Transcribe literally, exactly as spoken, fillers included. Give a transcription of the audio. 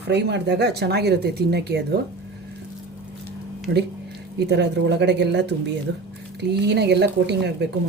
Fry ಮಾಡಿದಾಗ ಚೆನ್ನಾಗಿರುತ್ತೆ ತಿನ್ನೋಕ್ಕೆ ಅದು. ನೋಡಿ, ಈ ಥರ ಅದ್ರ ಒಳಗಡೆಗೆಲ್ಲ ತುಂಬಿ ಅದು ಕ್ಲೀನಾಗೆಲ್ಲ ಕೋಟಿಂಗ್ ಆಗಬೇಕು.